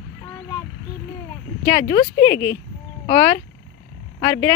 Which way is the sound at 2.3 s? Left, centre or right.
Left.